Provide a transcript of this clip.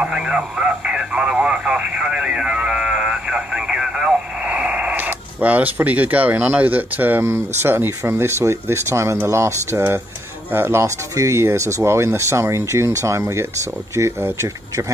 I think that kit might have worked Australia, Justin QSL. Well, that's pretty good going. I know that certainly from this week, this time and the last few years as well, in the summer, in June time, we get sort of Japan.